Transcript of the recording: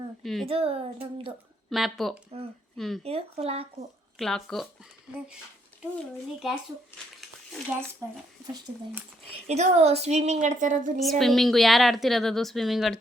ಇದು ನಮ್ಮದು. ಮ್ಯಾಪು. ಇದು clock. Clock. Next ಇಲ್ಲಿ ಗ್ಯಾಸು. ಗ್ಯಾಸ್ ಬೇಡ, ಫಸ್ಟ್ ಇದು ಸ್ವಿಮ್ಮಿಂಗ್ ಆಡ್ತಿರೋದು ನೀರಲ್ಲಿ. ಸ್ವಿಮ್ಮಿಂಗು ಯಾರು ಆಡ್ತಿರೋದು ಅದು ಸ್ವಿಮ್ಮಿಂಗ್?